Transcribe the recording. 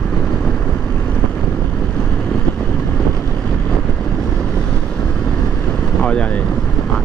Olha aí.